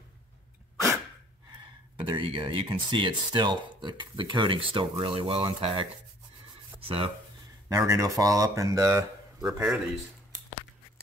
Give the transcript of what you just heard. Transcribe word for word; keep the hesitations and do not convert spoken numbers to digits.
But there you go. You can see it's still, the, the coating's still really well intact. So now we're gonna do a follow-up and, uh, repair these.